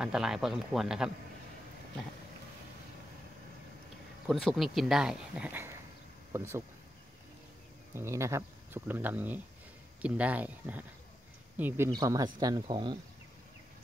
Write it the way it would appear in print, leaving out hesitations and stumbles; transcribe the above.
อันตรายพอสมควรนะครับ นะฮะ ผลสุกนี่กินได้นะฮะ ผลสุก อย่างนี้นะครับ สุกดำๆอย่างนี้ กินได้นะฮะ นี่เป็นความมหัศจรรย์ของ